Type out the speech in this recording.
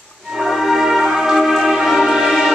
(no speech)